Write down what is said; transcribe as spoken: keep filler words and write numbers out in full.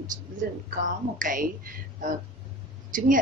có một cái uh, chứng nhận.